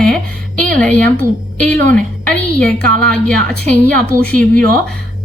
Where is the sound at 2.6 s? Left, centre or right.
Centre.